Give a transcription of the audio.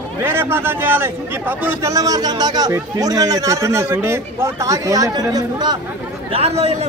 వేరే ప్రాంతం చేయాలి. ఈ పబ్బులు తెల్లవారుజాము దాకా 3 గంటల 4 గంటలకు పెట్టి వాళ్ళు తాగి యాక్సిడెంట్ చేసుకుంటా దారిలో వెళ్ళే.